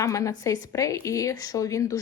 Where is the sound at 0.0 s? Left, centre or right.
Centre.